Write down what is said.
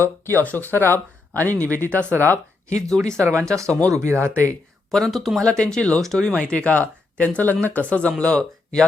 की अशोक सराफ आणि निवेदिता सराफ ही जोडी सर्वांच्या समोर उभी राहते. परंतु तुम्हाला त्यांची लव्ह स्टोरी माहिती आहे का? त्यांचं लग्न कसं जमलं? या